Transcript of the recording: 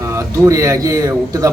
ಅದ್ಧೂರಿಯಾಗಿ ಹುಟ್ಟಿದ.